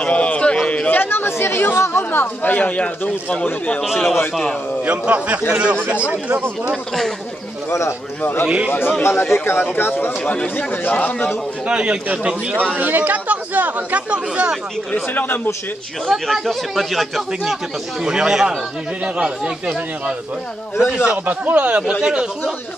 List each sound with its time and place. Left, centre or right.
0.0 s a sound: left
0.7 s chatter: left
0.9 s speech: left
2.0 s speech: left
3.8 s speech: centre
4.8 s speech: right
8.5 s speech: right
9.0 s speech: left
10.2 s speech: left
11.6 s speech: right
12.7 s speech: right
15.1 s speech: left
16.1 s speech: centre
18.0 s speech: centre